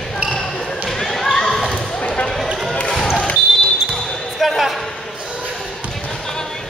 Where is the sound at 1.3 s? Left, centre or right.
Left.